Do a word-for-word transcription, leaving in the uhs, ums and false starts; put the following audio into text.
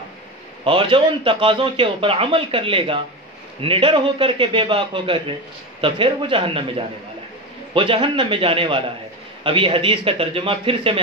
और जो उन तकाज़ों के ऊपर अमल कर लेगा, निडर होकर के, बेबाक होकर के, तो फिर वो जहन्नम में जाने वाला है, वो जहन्नम में जाने वाला है। अब ये हदीस का तर्जुमा फिर से मैं।